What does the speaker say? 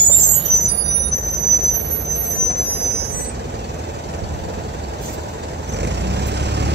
(no speech)